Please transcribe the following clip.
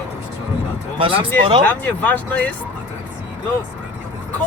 Bo Masz ich sporo? Dla mnie ważna jest, no,